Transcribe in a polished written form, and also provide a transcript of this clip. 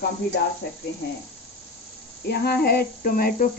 कम भी डाल सकते हैं। यहाँ है टोमेटो।